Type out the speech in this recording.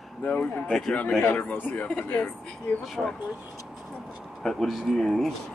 No, we've been kicking around the gutter most of the afternoon. Yes, you've accomplished. What did you do to your knee?